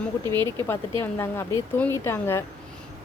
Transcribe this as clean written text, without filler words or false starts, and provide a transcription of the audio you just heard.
அம்முக்குட்டி வேடிக்கை பார்த்துட்டே வந்தாங்க. அப்படியே தூங்கிட்டாங்க.